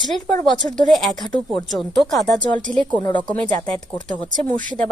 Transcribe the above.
বছরের পর বছর ধরে এক হাঁটু পর্যন্ত কাদা জল ঠেলে কোনো রকমে যাতায়াত করতে হচ্ছে মুর্শিদাবাদ।